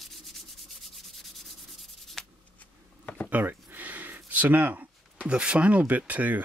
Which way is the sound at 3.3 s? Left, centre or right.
Right.